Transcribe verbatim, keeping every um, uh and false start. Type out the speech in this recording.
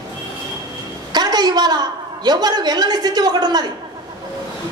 కనుక ఇవాళ ఎవరు వెళ్ళని స్థితి ఒకటి ఉన్నది.